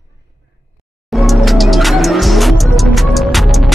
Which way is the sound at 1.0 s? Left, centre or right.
Centre.